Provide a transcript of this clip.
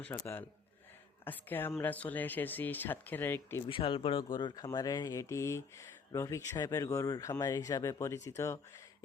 সকাল। আজকে আমরা চলে এসেছি সাতক্ষীরার একটি বিশাল বড় গরুর খামারে। এটি রফিক সাহেবের গরুর খামার হিসাবে পরিচিত।